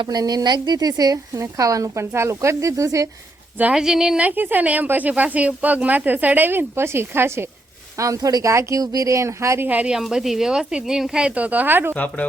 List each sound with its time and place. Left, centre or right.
0.1 s speech: right
3.8 s a woman's voice: centre
4.2 s speech: right
7.9 s speech: right
8.8 s speech: right
9.6 s speech: right
9.9 s a woman's voice: centre; by 11.9 s right
11.9 s speech: left